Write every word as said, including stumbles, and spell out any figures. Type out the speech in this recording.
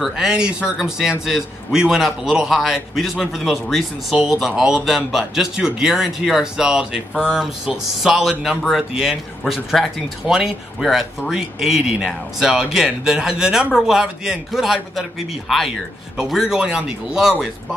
For any circumstances, we went up a little high. We just went for the most recent solds on all of them, but just to guarantee ourselves a firm, solid number at the end, we're subtracting twenty. We are at three eighty now. So again, the, the number we'll have at the end could hypothetically be higher, but we're going on the lowest